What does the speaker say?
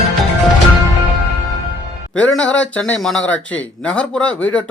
பெருநகர சென்னை மாநகராட்சி நகர்ப்புற வீடற்ற.